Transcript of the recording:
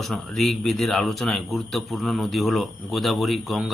ঋগ্বেদের আলোচনায় গুরুত্বপূর্ণ নদী হল গোদাবরী, গঙ্গা।